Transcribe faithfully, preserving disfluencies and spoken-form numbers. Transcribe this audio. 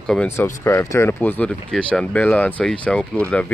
Comment, subscribe, turn the post notification bell on so each time I upload a video.